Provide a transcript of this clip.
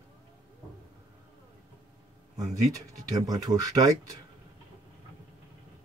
Man sieht, die Temperatur steigt.